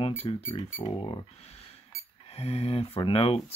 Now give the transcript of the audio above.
1, 2, 3, 4. And for notes.